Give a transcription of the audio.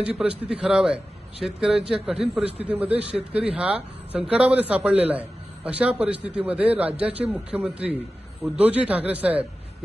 परिस्थिती खराब आहे. शेतकऱ्यांच्या कठीण परिस्थितीमध्ये शेतकरी हा संकटामध्ये सापडलेला आहे. अशा परिस्थितीमध्ये राज्याचे मुख्यमंत्री उद्धवजी ठाकरे साहेब.